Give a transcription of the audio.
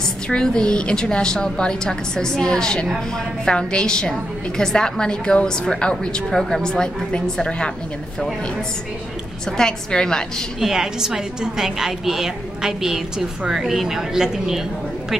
Through the International BodyTalk Association Foundation, because that money goes for outreach programs like the things that are happening in the Philippines. So thanks very much. Yeah, I just wanted to thank IBA too for, you know, letting me